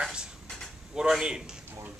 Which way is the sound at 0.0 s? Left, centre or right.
Centre.